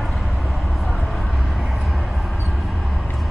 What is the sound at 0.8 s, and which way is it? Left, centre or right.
Vehicle, centre.